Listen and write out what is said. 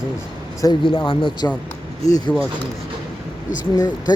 Sevgili Ahmetcan, iyi ki varsınız. İsmini tek